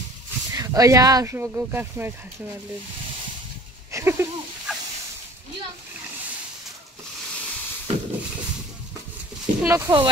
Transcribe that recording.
Oh ya, subo go kasmai khasi mali. Nokho.